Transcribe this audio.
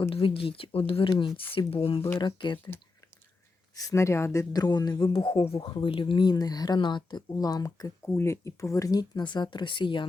Одведіть, одверніть всі бомби, ракети, снаряди, дрони, вибухову хвилю, міни, гранати, уламки, кулі і поверніть назад росіян.